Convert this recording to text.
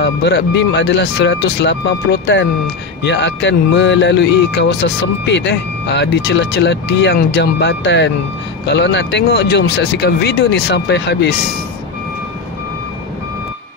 Berat beam adalah 180 tan yang akan melalui kawasan sempit di celah-celah tiang jambatan. Kalau nak tengok, jom saksikan video ni sampai habis.